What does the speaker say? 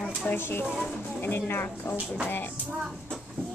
Push it and then knock over that.